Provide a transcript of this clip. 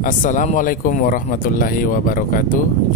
Assalamualaikum warahmatullahi wabarakatuh.